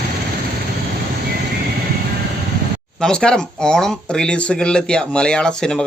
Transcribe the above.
നമസ്കാരം. ഓണം റിലീസുകളിലെത്തിയ മലയാള സിനിമകൾ.